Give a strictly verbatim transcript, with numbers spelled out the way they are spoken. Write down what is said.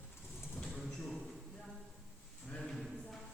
Панчук. За. Мельник. За.